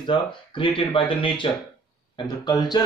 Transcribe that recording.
The created by the nature and the culture.